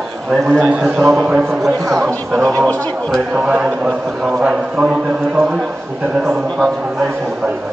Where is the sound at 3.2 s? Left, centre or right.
Centre.